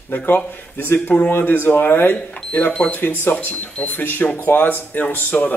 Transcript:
D'accord? Les épaules loin des oreilles et la poitrine sortie. On fléchit, on croise et on sort.